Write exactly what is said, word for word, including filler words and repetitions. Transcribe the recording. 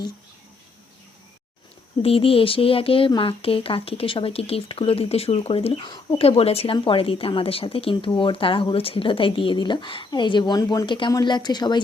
দিদি এসেই আগে মাকে, কাকিকে, সবাইকে গিফটগুলো দিতে শুরু করে দিল। ওকে বলেছিলাম পরে দিতে আমাদের সাথে, কিন্তু ওর তাড়াহুড়ো ছিল তাই দিয়ে দিল। আর এই যে বোন, বোনকে কেমন লাগছে সবাই।